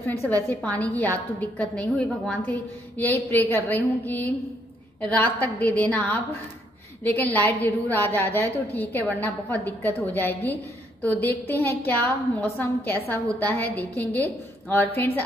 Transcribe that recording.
Friends वैसे पानी की आज तो दिक्कत नहीं हुई, भगवान से यही प्रे कर रही हूँ कि रात तक दे देना आप, लेकिन लाइट ज़रूर आज आ जाए तो ठीक है, वरना बहुत दिक्कत हो जाएगी। तो देखते हैं क्या मौसम कैसा होता है, देखेंगे। और फ्रेंड्स।